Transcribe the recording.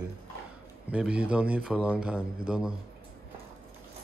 Maybe he don't eat for a long time. You don't know.